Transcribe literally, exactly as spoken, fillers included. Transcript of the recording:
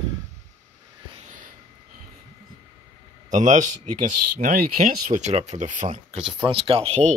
Unless you can, now you can't switch it up for the front because the front's got holes.